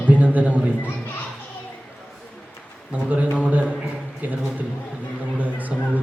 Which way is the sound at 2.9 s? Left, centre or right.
Right.